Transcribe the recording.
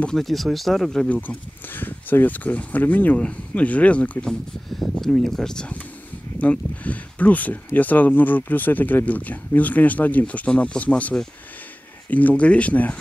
Мог найти свою старую грабилку советскую, алюминиевую, ну и железную какую-то там, алюминиевую, кажется. Плюсы. Я сразу обнаружил плюсы этой грабилки. Минус, конечно, один, то что она пластмассовая и недолговечная.